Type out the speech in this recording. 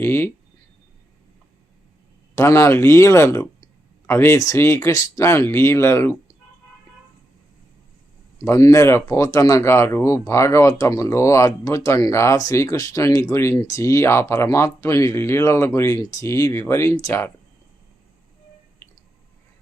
తన లీలలు, అవే శ్రీకృష్ణ లీలలు. బమ్మెర పోతన గారు భాగవతములో అద్భుతంగా శ్రీకృష్ణుని గురించి, ఆ పరమాత్ముని లీలల గురించి వివరించారు.